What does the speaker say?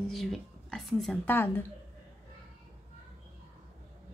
Acinzentada.